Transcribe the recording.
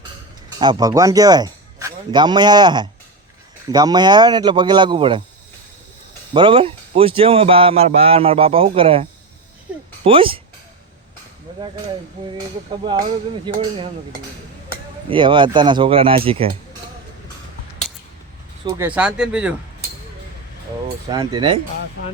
આ ભગવાન કહેવાય. ગામમાં આવ્યા હે, ગામમાં આવ્યા ને એટલે પગે લાગવું પડે, બરોબર? પૂછ છે હું બા, મારા બા, મારા બાપા શું કરે, પૂછ. મજા કરે, એ તો ખબર આવે તો તમે શીખવાડે ને સામે કીધું. એ હવે અત્યારના છોકરા ના શીખે. શું કે, શાંતિ ને બીજું? ઓ શાંતિ નહીં. હા.